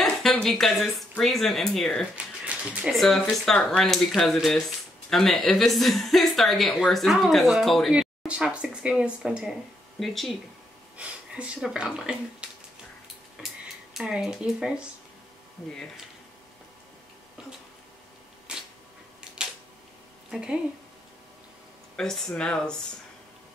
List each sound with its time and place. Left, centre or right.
0.0 s speech: centre
2.1 s a sound: centre
2.9 s speech: centre
8.3 s speech: centre
11.0 s speech: centre
13.9 s speech: centre
18.5 s a sound: centre
19.4 s camera: centre
20.2 s speech: centre
21.9 s speech: centre